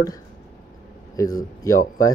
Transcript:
Is your